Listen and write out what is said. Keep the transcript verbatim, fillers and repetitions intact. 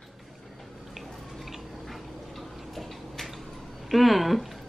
Mmm.